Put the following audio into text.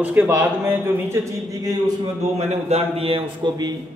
उसके बाद में जो नीचे चीज दी गई उसमें दो मैंने उदाहरण दिए हैं, उसको भी।